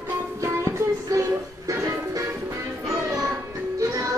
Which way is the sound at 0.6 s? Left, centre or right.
Right.